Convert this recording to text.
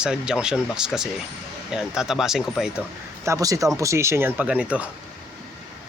Sa junction box kasi. Yan, tatabasin ko pa ito. Tapos ito ang position niyan pag ganito.